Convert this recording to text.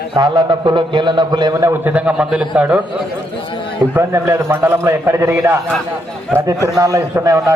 కాళ్ళ నొప్పులు, కీళ్ళ నొప్పులు ఏమైనా ఉచితంగా మందులు ఇస్తాడు. ఇబ్బంది ఏం లేదు. మండలంలో ఎక్కడ జరిగినా ప్రతి తిరునాళ్ళలో ఇస్తూనే ఉన్నాడు.